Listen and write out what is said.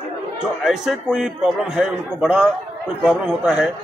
जो ऐसे कोई प्रॉब्लम है, उनको बड़ा कोई प्रॉब्लम होता है।